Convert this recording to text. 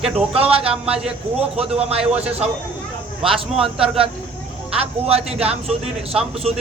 કે ઢોકળવા ગામમાં જે કૂવો ખોદવામાં આવ્યો છે વાસ્મો અંતર્ગત, આ કૂવાથી ગામ સુધી સંપ સુધી.